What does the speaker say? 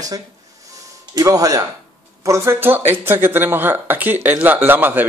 Y vamos allá. Por defecto, esta que tenemos aquí es la más débil.